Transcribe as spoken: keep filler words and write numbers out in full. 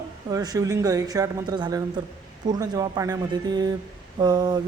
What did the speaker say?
शिवलिंग एकशे आठ मंत्र झाल्यानंतर पूर्ण जेव्हा पाण्यामध्ये ते.